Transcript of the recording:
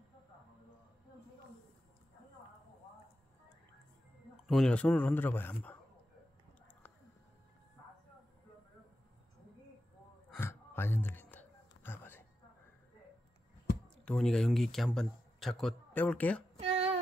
로운이가 손으로 흔들어 봐요, 한번. 많이 흔들린다. 봐보세요. 로운이가 용기 있게 한번 잡고 빼볼게요.